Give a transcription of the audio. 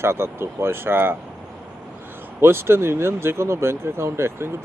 77 পয়সা। Western union যে কোনো ব্যাংক অ্যাকাউন্টে 1 রিঙ্গিত।